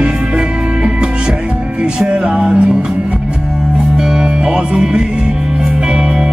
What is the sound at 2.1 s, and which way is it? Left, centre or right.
Music, centre.